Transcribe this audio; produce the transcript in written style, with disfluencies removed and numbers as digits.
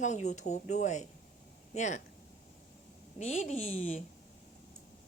ช่อง YouTube ด้วย เนี่ย ดีดี